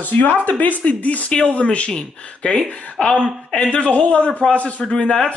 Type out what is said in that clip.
So you have to basically descale the machine, okay? And there's a whole other process for doing that. That's